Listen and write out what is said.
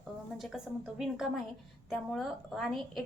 म्हणजे कसं म्हणतो विणकाम आहे, त्यामुळं आणि एक.